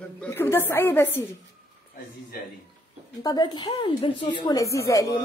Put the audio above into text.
الكبده صعيبة سيدي. عزيزه عليه. من طبيعة الحال بنتو تكون عزيزه عليه.